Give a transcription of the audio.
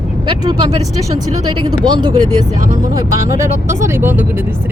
Petrol পাম্পের station ছিল, তো এটা কিন্তু বন্ধ করে দিয়েছে। আমার মনে হয় বানরের অত্যাচারই বন্ধ করে দিয়েছে।